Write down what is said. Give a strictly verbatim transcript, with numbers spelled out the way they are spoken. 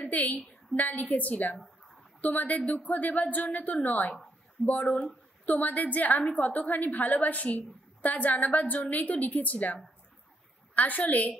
ফেলতেই না লিখেছিলাম। তোমাদের দুঃখ দেবার জন্য তো নয়, বরং তোমাদের যে আমি কতখানি ভালোবাসি তা জানাবার জন্যেই তো লিখেছিলাম। আসলে।